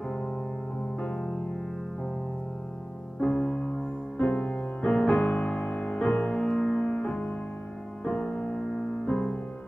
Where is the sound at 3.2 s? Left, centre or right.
Centre.